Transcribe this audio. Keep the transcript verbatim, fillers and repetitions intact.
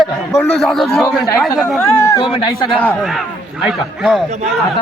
बंडू जाधव. दोन मिनिट ऐका, दोन मिनिट ऐका का? ऐका. हा. आता.